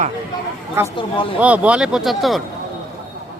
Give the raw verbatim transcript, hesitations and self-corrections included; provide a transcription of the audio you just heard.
ও বলে পঁচাত্তর।